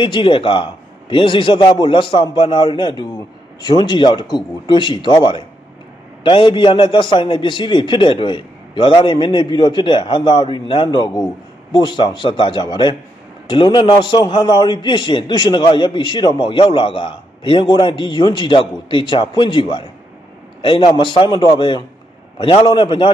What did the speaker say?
ကြည့်တဲ့အခါ ဘင်းစီဆက်သားဖို့လက်ဆောင်ပဏ္ဏာတွေနဲ့အတူ ယွန်းကြည်တော်တစ်ခုကိုတွေ့ရှိသွားပါတယ်။တိုင်းပြည်နဲ့သက်ဆိုင်တဲ့ပစ္စည်းတွေဖြစ်တဲ့အတွက် ရွာသားတွေမင်းနေပြီးတော့ဖြစ်တဲ့ဟန်သာရီနန်းတော်ကိုပို့ဆောင်ဆက်သကြပါတယ်။ဒီလိုနဲ့နောက်ဆုံးဟန်သာရီပြည့်ရှင်သူရှင်တကရက်ပြီးရှေ့တော်မောက်ရောက်လာက ဘယင်ကိုယ်တိုင်ဒီယွန်းကြည်တောက်ကိုတေချာဖွင့်ကြည့်ပါတယ်။အဲ့နောက်မဆိုင်မတော့ပဲ ဗညာလုံးနဲ့ဗညာ